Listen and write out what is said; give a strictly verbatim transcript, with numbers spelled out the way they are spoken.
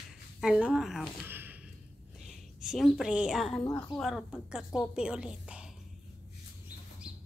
Ano, aw. Siyempre, ah, ano ako aron magka-coffee ulit.